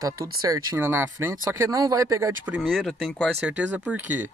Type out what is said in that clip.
Tá tudo certinho lá na frente, só que não vai pegar de primeira, tenho quase certeza, por quê?